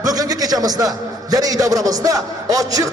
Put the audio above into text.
Bugungi kechamizni, ya'ni davramizni ochiq.